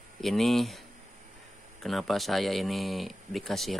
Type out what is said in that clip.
Ini kenapa saya ini dikasih.